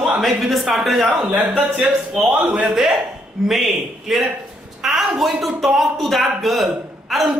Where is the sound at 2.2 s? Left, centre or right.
Centre.